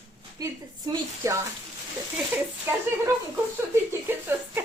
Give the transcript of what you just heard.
Під сміття. Скажи громко, що ти тільки що сказала.